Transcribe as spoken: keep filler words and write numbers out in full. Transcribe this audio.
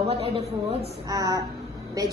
What are the foods? Uh,